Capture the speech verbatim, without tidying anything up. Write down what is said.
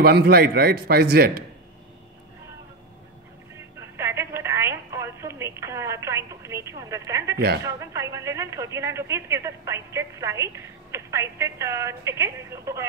One flight, right? SpiceJet. That is what I am also make, uh, trying to make you understand that Yeah. three thousand five hundred thirty-nine rupees is the SpiceJet flight, the SpiceJet uh, ticket. Uh,